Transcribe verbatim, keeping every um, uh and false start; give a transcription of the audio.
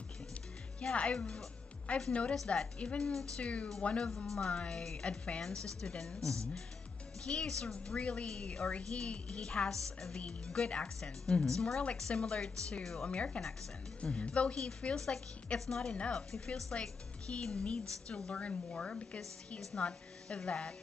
Yeah, I've I've noticed that even to one of my advanced students, he's really or he he has the good accent. It's more like similar to American accent. Though he feels like he- it's not enough. He feels like he needs to learn more because he's not that.